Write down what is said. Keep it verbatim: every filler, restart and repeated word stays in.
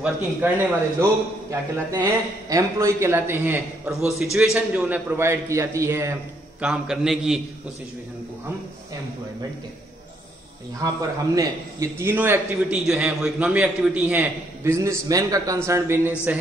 Working करने वाले लोग क्या कहलाते हैं? एम्प्लॉय कहलाते हैं। और वो सिचुएशन जो उन्हें प्रोवाइड की जाती है काम करने की, उस सिचुएशन को हम एम्प्लॉयमेंट कहते हैं। तो यहाँ पर हमने ये तीनों एक्टिविटी जो है वो इकोनॉमिक एक्टिविटी है। बिजनेसमैन का कंसर्न बिजनेस से।